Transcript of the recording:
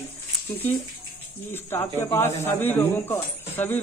क्योंकि स्टाफ के पास सभी लोगों का सभी।